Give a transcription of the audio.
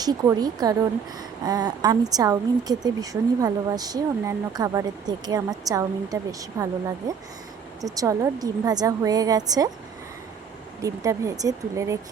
করি, কারণ আমি চাউমিন খেতে ভীষণই ভালোবাসি। অন্যান্য খাবারের থেকে আমার চাউমিনটা বেশি ভালো লাগে। তো চলো, ডিম ভাজা হয়ে গেছে, ডিমটা ভেজে তুলে রেখে।